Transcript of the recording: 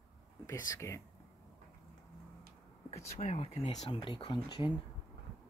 Biscuit. I could swear I can hear somebody crunching.